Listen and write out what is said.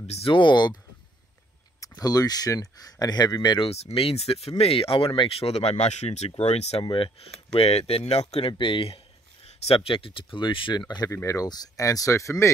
Absorb pollution and heavy metals means that for me, I want to make sure that my mushrooms are grown somewhere where they're not going to be subjected to pollution or heavy metals. And so for me,